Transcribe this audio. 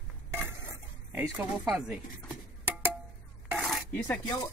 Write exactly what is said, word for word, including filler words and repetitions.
É isso que eu vou fazer. Isso aqui é o,